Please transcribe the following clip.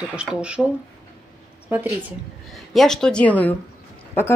Только что ушел. Смотрите, я что делаю? Пока.